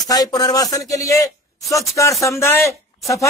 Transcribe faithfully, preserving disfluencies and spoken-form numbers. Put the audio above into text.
स्थायी पुनर्वासन के लिए स्वच्छ कार समुदाय सफाई।